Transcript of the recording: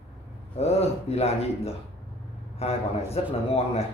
Pila nhịn rồi. Hai quả này rất là ngon này.